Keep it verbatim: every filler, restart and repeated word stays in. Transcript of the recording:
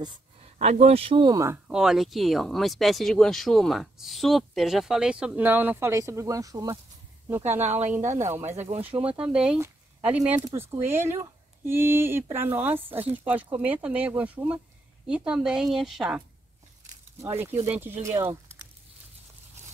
A guanxuma, olha aqui, ó, uma espécie de guanxuma, super, já falei sobre, não, não falei sobre guanxuma no canal ainda não, mas a guanxuma também, alimento para os coelhos e, e para nós, a gente pode comer também a guanxuma e também é chá. Olha aqui o dente de leão.